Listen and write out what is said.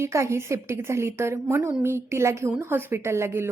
काही सेप्टिक झाली तर, म्हणून मी तिला घेऊन हॉस्पिटलला गेलो.